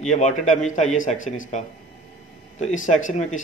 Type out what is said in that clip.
ये water damage था ये सेक्शन इसका, तो इस सेक्शन में किसी।